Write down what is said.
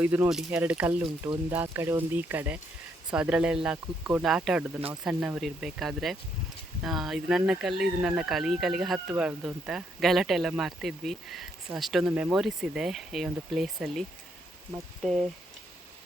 ಇದು ನೋಡಿ, ಎರಡು ಕಲ್ಲುಂಟು, ಒಂದು ಆ ಕಡೆ ಒಂದು ಈ ಕಡೆ. ಸೊ ಅದರಲ್ಲೆಲ್ಲ ಕೂತ್ಕೊಂಡು ಆಟ ಆಡೋದು ನಾವು ಸಣ್ಣವರಿರಬೇಕಾದ್ರೆ. ಇದು ನನ್ನ ಕಲ್ಲು, ಇದು ನನ್ನ ಕಲ್ಲು, ಈ ಕಲ್ಲಿಗೆ ಹತ್ತಬಾರ್ದು ಅಂತ ಗಲಾಟೆ ಎಲ್ಲ ಮಾಡ್ತಿದ್ವಿ. ಸೊ ಅಷ್ಟೊಂದು ಮೆಮೊರೀಸ್ ಇದೆ ಈ ಒಂದು ಪ್ಲೇಸಲ್ಲಿ. ಮತ್ತು.